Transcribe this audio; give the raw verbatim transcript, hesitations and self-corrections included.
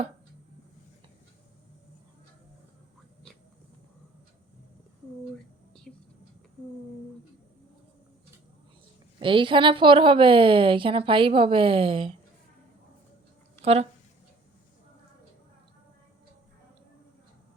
এইখানে ফোর হবে, এইখানে ফাইভ হবে। করো।